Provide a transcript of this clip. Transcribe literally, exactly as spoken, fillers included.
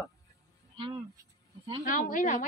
Ăn. Sáng không, ý là.